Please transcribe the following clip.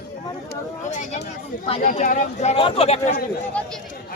ঠিক আছে, আরাম।